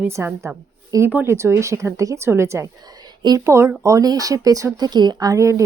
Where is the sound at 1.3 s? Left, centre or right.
Right.